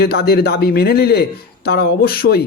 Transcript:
তাদের দাবি মেনে নিলে তারা অবশ্যই।